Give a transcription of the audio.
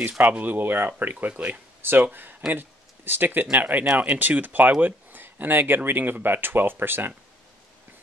These probably will wear out pretty quickly. So I'm going to stick that right now into the plywood, and I get a reading of about 12%.